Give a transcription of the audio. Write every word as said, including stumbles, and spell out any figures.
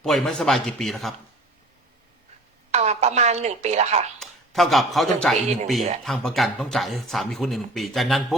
ป่วยไม่สบายกี่ปีแล้วครับ อ่าประมาณหนึ่งปีแล้วค่ะ เท่ากับเขาต้องจ่ายอีกหนึ่งปี หนึ่งปีหนึ่งเดือน ทางประกันต้องจ่ายให้สามีคุณอีกหนึ่งปี จากนั้นปุ๊บ